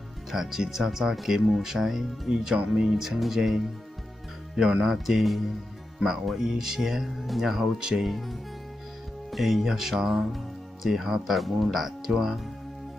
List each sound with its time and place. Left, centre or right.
0.3 s speech: centre
4.9 s speech: centre
7.8 s speech: centre
8.1 s speech: centre